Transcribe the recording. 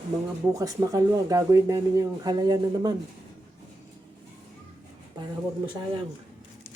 Mga bukas makalwa, gagawin namin yung halayan na naman. Para huwag masayang.